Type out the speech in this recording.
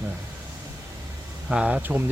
หาชม